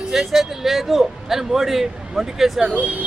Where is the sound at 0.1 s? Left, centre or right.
Centre.